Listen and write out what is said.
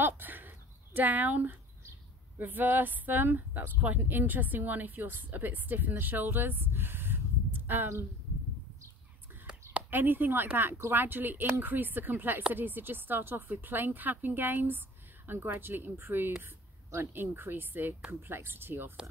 Up, down, reverse them. That's quite an interesting one if you're a bit stiff in the shoulders. Anything like that, gradually increase the complexity. So just start off with plain capping games and gradually improve and increase the complexity of them.